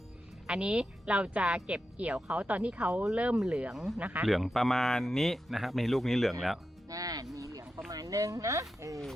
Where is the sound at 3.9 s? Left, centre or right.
Right.